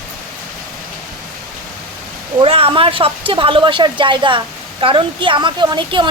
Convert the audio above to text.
ওরা আমার সবচেয়ে ভালোবাসার জায়গা। কারণ কি, আমাকে অনেকে।